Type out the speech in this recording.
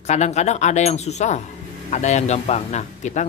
Kadang-kadang ada yang susah, ada yang gampang. Nah, kita